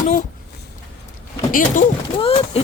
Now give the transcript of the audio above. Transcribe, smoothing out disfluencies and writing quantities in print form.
No? Ito, what?